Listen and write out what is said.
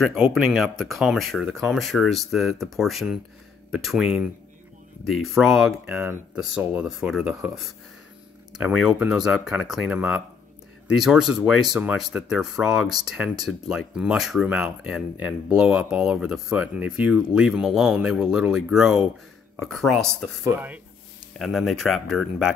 Opening up the commissure. The commissure is the portion between the frog and the sole of the foot or the hoof. And we open those up, kind of clean them up. These horses weigh so much that their frogs tend to like mushroom out and blow up all over the foot. And if you leave them alone, they will literally grow across the foot. Right. And then they trap dirt and back.